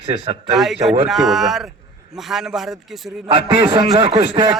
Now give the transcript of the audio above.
127च्या वरती वजन. घडणार? महान भारत केसरी. अति सुंदर कुस्ती आहे.